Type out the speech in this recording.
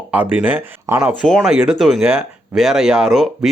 அப்படின்னு. ஆனால் ஃபோனை எடுத்தவங்க வேற யாரோ.